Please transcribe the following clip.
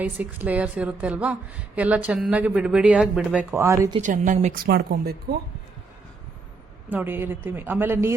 5-6 layers ಇರುತ್ತೆ ಅಲ್ವಾ, ಎಲ್ಲ ಚೆನ್ನಾಗಿ ಬಿಡಿಬಿಡಿಯಾಗಿ ಬಿಡಬೇಕು. ಆ ರೀತಿ ಚೆನ್ನಾಗಿ ಮಿಕ್ಸ್ ಮಾಡ್ಕೊಬೇಕು ನೋಡಿ ಈ ರೀತಿ. ಆಮೇಲೆ ನೀರು.